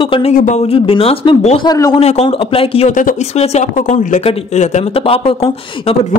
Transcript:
तो करने के बावजूद बिनांस में बहुत सारे लोगों ने अकाउंट अप्लाई किया होता है, तो इस वजह से आपका अकाउंट लकट जाता है, मतलब आपका अकाउंट यहाँ पर रुक।